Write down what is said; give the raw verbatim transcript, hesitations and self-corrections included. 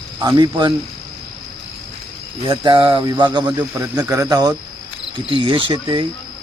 आम्ही पण ह्या त्या विभागामध्ये प्रयत्न करत आहोत. किती यश येते.